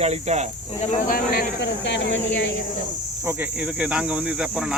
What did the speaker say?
அளித்த இந்த முகாம் நடப்பதற்கு அனுமதியாக இருந்தது. ஓகே, இதுக்கு நாங்கள் வந்து இது அப்புறம்.